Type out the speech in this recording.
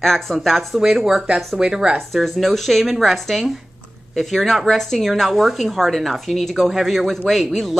Excellent. That's the way to work. That's the way to rest. There's no shame in resting. If you're not resting, you're not working hard enough. You need to go heavier with weight. We